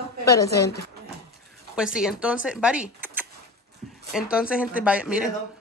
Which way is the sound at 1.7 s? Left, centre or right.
Centre.